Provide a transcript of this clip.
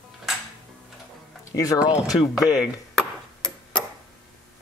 These are all too big.